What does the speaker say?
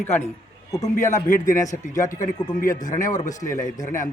ठिकाणी कुटुंबियांना भेट देण्यासाठी ज्या ठिकाणी कुटुंबीय धरण्यावर बसलेले आहेत, धरणे.